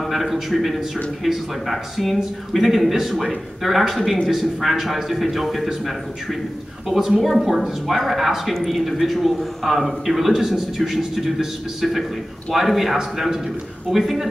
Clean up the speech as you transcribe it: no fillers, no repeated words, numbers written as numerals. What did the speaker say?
Medical treatment in certain cases like vaccines. We think in this way, they're actually being disenfranchised if they don't get this medical treatment. But what's more important is why we're asking the individual religious institutions to do this specifically. Why do we ask them to do it? Well, we think that